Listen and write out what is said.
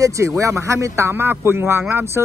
Địa chỉ của em là 28A Quỳnh Hoàng, Lam Sơn.